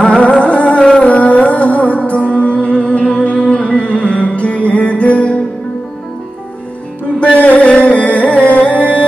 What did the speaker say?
हो तुम कि ये दिल बे।